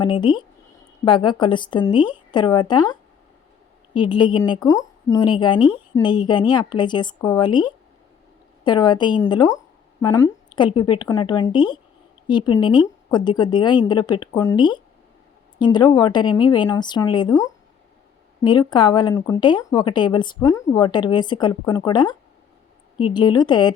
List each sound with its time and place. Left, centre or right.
0.0 s a woman's voice: centre
18.7 s speech: centre